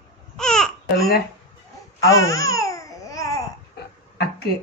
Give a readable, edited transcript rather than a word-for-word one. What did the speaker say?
சொல்லுங்க. அவு அக்கு.